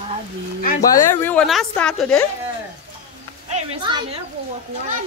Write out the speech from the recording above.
But that rain will not stop today.